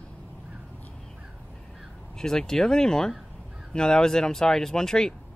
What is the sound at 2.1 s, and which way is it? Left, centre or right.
Speech, centre.